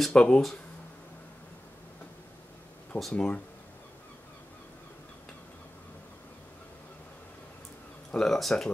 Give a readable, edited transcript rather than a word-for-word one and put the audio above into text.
Bubbles. Pour some more in. I'll let that settle.